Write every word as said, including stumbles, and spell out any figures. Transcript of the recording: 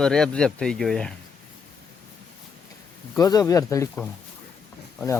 Rape ઝેપ થઈ ગયો યાર, ગજબ યાર તડકો. અને.